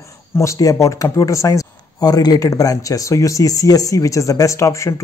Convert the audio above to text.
mostly about computer science or related branches. So you see CSE, which is the best option.